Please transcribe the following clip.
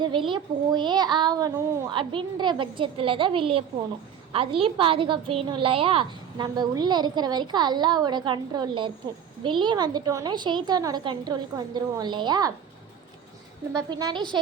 வெளியே போயே ஆகணும் அப்படின்ற பட்சத்தில் தான் வெளியே போகணும். அதுலேயும் பாதுகாப்பு வேணும் இல்லையா? நம்ம உள்ளே இருக்கிற வரைக்கும் அல்லாஹ்வோட கண்ட்ரோலில் இருப்போம். வெளியே வந்துட்டோன்னா ஷைத்தானோட கண்ட்ரோலுக்கு வந்துடுவோம் இல்லையா? நம்ம பின்னாடி.